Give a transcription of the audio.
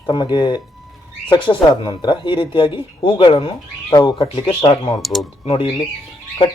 ತಮಗೆ ಸಕ್ಸಸ್ ಆದ ನಂತರ ಈ ರೀತಿಯಾಗಿ ಹೂಗಳನ್ನು ತಾವು ಕಟ್ಟಲಿಕ್ಕೆ ಸ್ಟಾರ್ಟ್ ಮಾಡ್ಬೋದು. ನೋಡಿ, ಇಲ್ಲಿ.